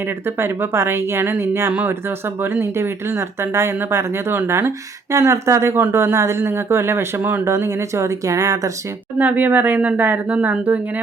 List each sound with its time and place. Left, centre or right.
0.3 s speech: right
5.1 s speech: right
9.1 s speech: right